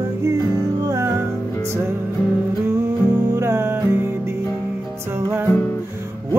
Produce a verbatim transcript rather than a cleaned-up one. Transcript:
Menghilang terurai di telan.